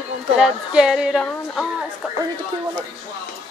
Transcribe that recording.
Let's get it on. Oh, it's got Winnie the Pooh on it.